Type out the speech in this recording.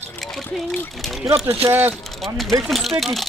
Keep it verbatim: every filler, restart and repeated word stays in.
Get up there, Chaz. Make some sticky.